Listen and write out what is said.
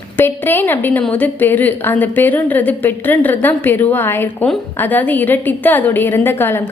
பெற்றேன் அப்படின்னும் போது பெரு, அந்த பெருன்றது பெற்றுன்றது தான் பெருவாக ஆயிருக்கும். அதாவது இரட்டித்து அதோட இறந்த காலம்.